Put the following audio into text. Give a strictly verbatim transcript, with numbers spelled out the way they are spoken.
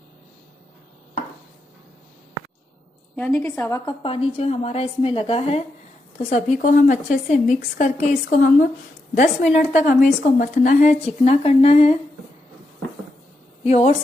यानी कि सवा कप पानी जो हमारा इसमें लगा है। तो सभी को हम अच्छे से मिक्स करके इसको हम दस मिनट तक हमें इसको मथना है, चिकना करना है। ये ओट्स।